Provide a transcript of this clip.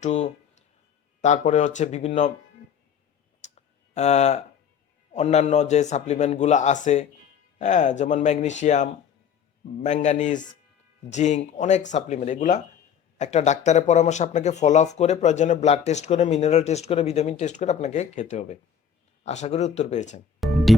2, তারপরে হচ্ছে বিভিন্ন অন্যান্য যে সাপ্লিমেন্টগুলো আছে, হ্যাঁ, যেমন magnesium, manganese, zinc, অনেক সাপ্লিমেন্ট, এগুলা একটা ডাক্তারের পরামর্শ আপনাকে ফলো আপ করে প্রয়োজনে ব্লাড টেস্ট করে, মিনারেল টেস্ট করে, ভিটামিন টেস্ট করে আপনাকে খেতে হবে। আশা করি উত্তর পেয়েছেন।